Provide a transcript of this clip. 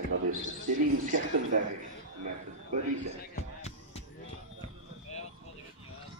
Dat is Celine Scherpenberg met Buddy Z.